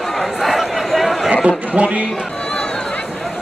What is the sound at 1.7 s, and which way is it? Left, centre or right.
Speech, right.